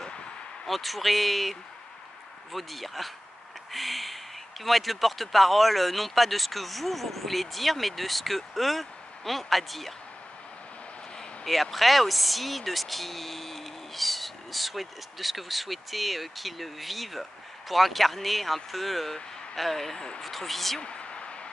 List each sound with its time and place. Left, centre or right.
0.7 s speech: centre
11.4 s speech: centre
20.8 s a sound: left